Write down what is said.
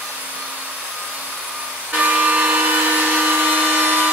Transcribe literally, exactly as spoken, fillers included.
(no speech)